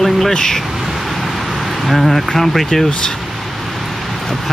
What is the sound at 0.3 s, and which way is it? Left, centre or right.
Speech, centre.